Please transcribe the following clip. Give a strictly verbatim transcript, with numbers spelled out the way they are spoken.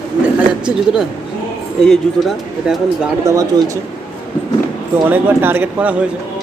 দেখা যাচ্ছে জুতোটা, এই যে জুতোটা, এটা এখন গার্ড দেওয়া চলছে। তো অনেকবার টার্গেট করা হয়েছে।